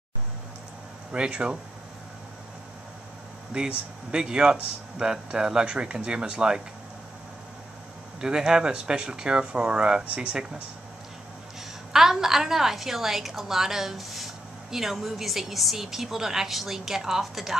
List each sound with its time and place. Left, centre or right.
1.1 s a woman's voice: centre
3.5 s a woman's voice: centre
8.2 s a woman's voice: centre
11.9 s a woman's voice: centre